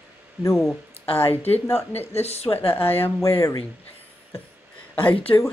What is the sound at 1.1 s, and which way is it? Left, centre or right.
A woman's voice, left.